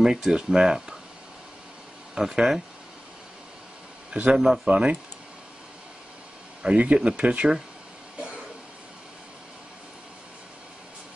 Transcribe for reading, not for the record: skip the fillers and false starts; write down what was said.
Make this map. Okay? Is that not funny? Are you getting the picture?